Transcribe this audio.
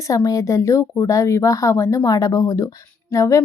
ಸಮಯದಲ್ಲೂ ಕೂಡ ವಿವಾಹವನ್ನು ಮಾಡಬಹುದು. ನವ್ಯ.